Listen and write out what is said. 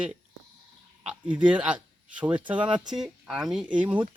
ঈদের শুভেচ্ছা জানাচ্ছি। আমি এই মুহূর্তে।